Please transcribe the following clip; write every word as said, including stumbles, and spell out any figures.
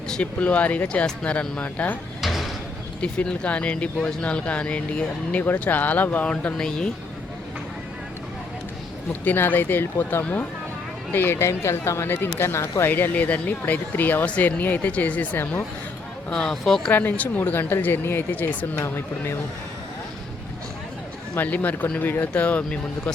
షిప్పుల వారీగా చేస్తున్నారనమాట. టిఫిన్లు కానివ్వండి, భోజనాలు కానివ్వండి, అన్నీ కూడా చాలా బాగుంటున్నాయి. ముక్తినాథ్ అయితే వెళ్ళిపోతాము. అంటే ఏ టైంకి వెళ్తాం అనేది ఇంకా నాకు ఐడియా లేదండి. ఇప్పుడైతే three hours journey అయితే చేసేసాము. పోఖ్రా నుంచి మూడు గంటల జర్నీ అయితే చేస్తున్నాము ఇప్పుడు మేము. మళ్ళీ మరికొన్ని వీడియోతో మీ ముందుకు.